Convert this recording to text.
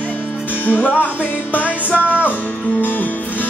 Voar bem mais alto.